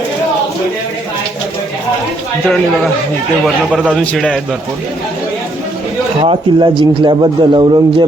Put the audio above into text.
मित्रांनो, बघा, इथे वरनं परत अजून शिड्या आहेत भरपूर. हा किल्ला जिंकल्याबद्दल औरंगजेब.